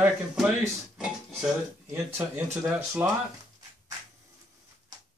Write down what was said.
Back in place, set it into that slot.